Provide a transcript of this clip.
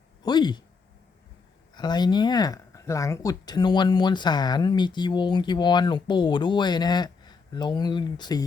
เฮ้ย อะไรเนี่ย หลังอุดชนวนมวลสารมีจีวรหลวงปู่ด้วยนะฮะ ลงสี